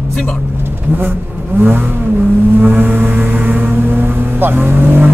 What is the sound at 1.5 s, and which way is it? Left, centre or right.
Vehicle, right.